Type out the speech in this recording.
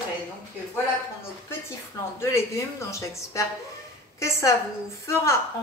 Donc voilà pour nos petits flans de légumes. Donc j'espère que ça vous fera